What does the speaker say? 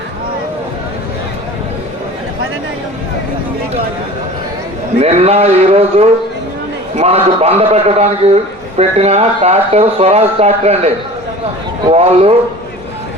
నిన్న ఈరోజు మనకు బండ పెట్టడానికి పెట్టిన ట్రాక్టర్ స్వరాజ్ ట్రాక్టర్ అండి. వాళ్ళు.